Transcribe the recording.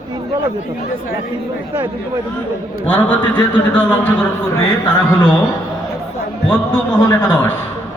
পরবর্তী যে দুটি দল অংশগ্রহণ করবে তারা হলো বন্ধু মহল একাদশ।